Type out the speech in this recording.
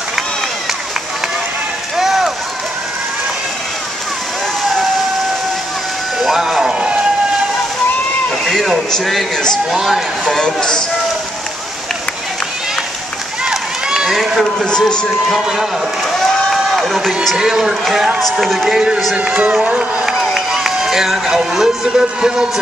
Wow. Camille Chang is flying, folks. Anchor position coming up. It'll be Taylor Katz for the Gators in 4 and Elizabeth Pelton.